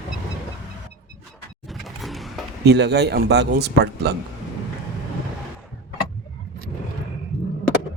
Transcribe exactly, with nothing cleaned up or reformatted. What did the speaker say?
Ilagay ang bagong spark plug.